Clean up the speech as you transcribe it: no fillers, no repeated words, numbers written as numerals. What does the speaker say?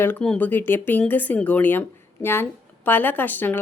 മുമ്പ് കിട്ടിയ pink syngonium ഞാൻ പല കഷ്ണങ്ങളായി.